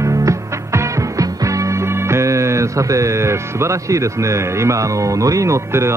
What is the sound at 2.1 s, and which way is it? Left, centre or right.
Speech, right.